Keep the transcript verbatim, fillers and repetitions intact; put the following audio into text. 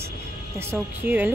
They're so cute. And